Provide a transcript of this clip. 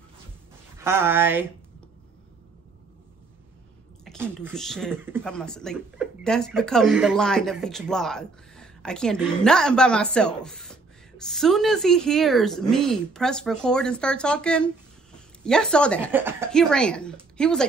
Hi. I can't do shit by myself. Like, that's become the line of each vlog. I can't do nothing by myself. Soon as he hears me press record and start talking, y'all saw that. He ran. He was like,